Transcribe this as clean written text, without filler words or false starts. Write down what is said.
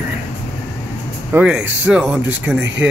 Okay, so I'm just gonna hit